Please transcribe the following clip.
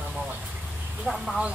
那猫。那猫。